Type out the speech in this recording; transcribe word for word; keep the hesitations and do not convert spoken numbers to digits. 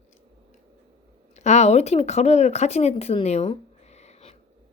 아, 얼팀이 가루다를 같이 냈었네요.